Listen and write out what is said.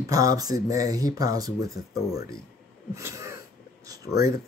Pops it, man. He pops it with authority. Straight.